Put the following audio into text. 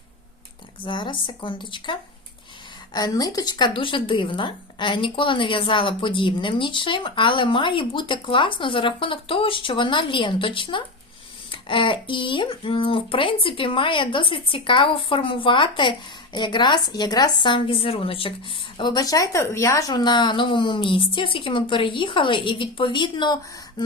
Так, зараз, секундочка. Ниточка дуже дивна, ніколи не в'язала подібним нічим, але має бути класно за рахунок того, що вона ленточна. І, в принципі, має досить цікаво формувати якраз сам візеруночок. Вибачайте, в'яжу на новому місці, оскільки ми переїхали, і, відповідно,